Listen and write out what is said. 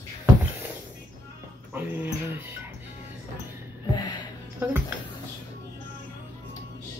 Okay.